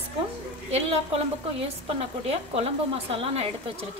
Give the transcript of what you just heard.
Spoon எல்லா குழம்புக்கும் use பண்ணக்கூடிய குழம்பு மசாலா நான் எடுத்து வச்சுருக்கேன்.